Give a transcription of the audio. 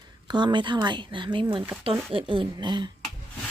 ก็ไม่เท่าไหร่นะไม่เหมือนกับต้นอื่นๆนะ